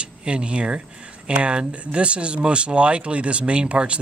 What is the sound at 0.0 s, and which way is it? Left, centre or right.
Speech, right.